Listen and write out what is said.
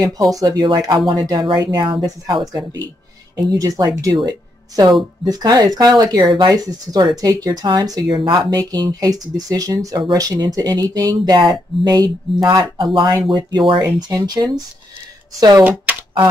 Impulsive. You're like, I want it done right now, and this is how it's going to be. And you just like do it. So it's kind of like your advice is to sort of take your time so you're not making hasty decisions or rushing into anything that may not align with your intentions. So